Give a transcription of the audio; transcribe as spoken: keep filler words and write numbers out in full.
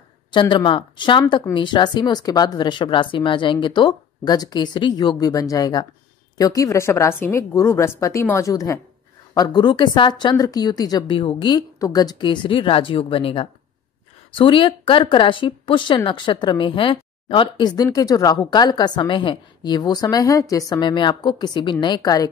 चंद्रमा शाम तक मेष राशि में, उसके बाद वृषभ राशि में आ जाएंगे तो गज केसरी योग भी बन जाएगा, क्योंकि वृषभ राशि में गुरु बृहस्पति मौजूद हैं और गुरु के साथ चंद्र की युति जब भी होगी तो गज केसरी राजयोग बनेगा। सूर्य कर्क राशि पुष्य नक्षत्र में है और इस दिन के जो राहुकाल का समय है ये वो समय है जिस समय में आपको किसी भी नए कार्य।